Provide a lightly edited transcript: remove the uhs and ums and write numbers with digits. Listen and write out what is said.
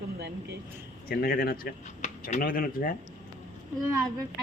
దానికి. చిన్నగా తినొచ్చుగా, చిన్నగా తినొచ్చుగా.